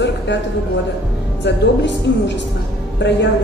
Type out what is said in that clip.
1945 года за доблесть и мужество, проявленные.